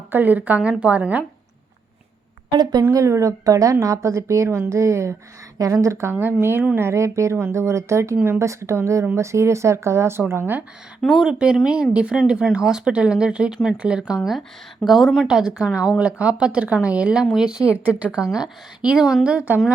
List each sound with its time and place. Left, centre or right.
0.1 s a woman's voice: right
2.9 s a woman's voice: right
6.7 s a woman's voice: right
11.2 s a woman's voice: centre
15.3 s a woman's voice: centre